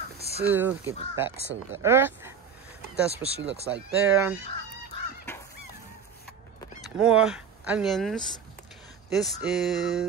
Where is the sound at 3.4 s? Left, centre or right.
Right.